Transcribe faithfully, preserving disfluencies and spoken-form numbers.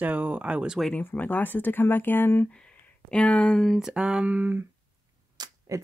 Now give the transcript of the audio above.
So I was waiting for my glasses to come back in, and um, it